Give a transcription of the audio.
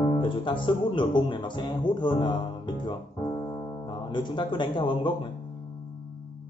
Để chúng ta sức hút nửa cung này nó sẽ hút hơn là bình thường. Đó, nếu chúng ta cứ đánh theo âm gốc này.